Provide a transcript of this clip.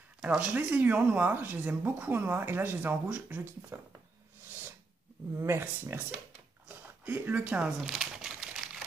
Alors, je les ai eus en noir, je les aime beaucoup en noir. Et là, je les ai en rouge, je kiffe. Merci, merci. Et le 15.